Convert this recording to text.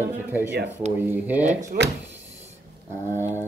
Identification for you here. Excellent.